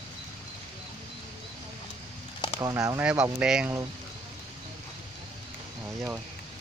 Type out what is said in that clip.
Con nào cũng nói bông đen luôn. Rồi vô.